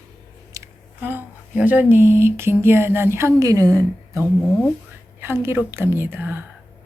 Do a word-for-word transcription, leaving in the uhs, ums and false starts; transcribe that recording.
아, 여전히 긴기아난 향기는 너무 향기롭답니다.